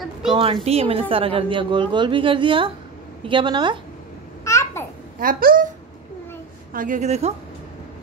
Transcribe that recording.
तो आंटी ये मैंने सारा कर दिया, गोल गोल भी कर दिया। ये क्या बना हुआ है? एप्पल। एप्पल? आगे आगे देखो।